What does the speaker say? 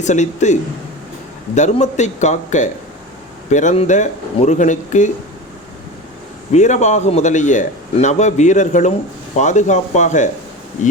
பரிசளித்து தர்மத்தை காக்க பிறந்த முருகனுக்கு வீரபாகு முதலிய நவ வீரர்களும் பாதுகாப்பாக.